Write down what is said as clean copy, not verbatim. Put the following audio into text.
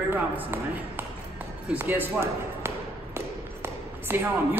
Robinson, right? Because guess what? See how I'm